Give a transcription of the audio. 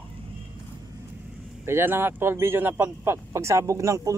Kaya ng actual video na pagsabog ng.